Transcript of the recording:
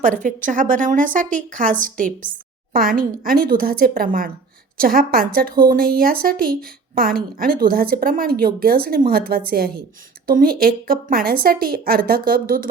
Perfect चहा बनवण्यासाठी खास टिप्स. पाणी आणि दुधाचे प्रमाण. चहा पानचट होऊ नये यासाठी पाणी आणि दुधाचे प्रमाण योग्य असणे महत्त्वाचे आहे. तुम्ही 1 कप पाण्यासाठी अर्धा कप दूध.